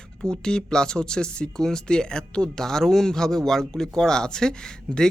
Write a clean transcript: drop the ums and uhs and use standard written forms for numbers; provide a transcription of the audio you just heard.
পুঁতি প্লাস হচ্ছে সিকোয়েন্স দিয়ে এত দারুণভাবে ওয়ার্কগুলি করা আছে।